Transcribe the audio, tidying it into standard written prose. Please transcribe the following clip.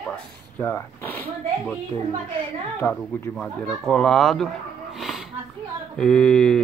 Já botei o tarugo de madeira colado. E